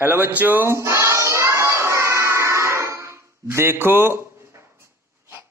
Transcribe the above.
Hello बच्चों, देखो।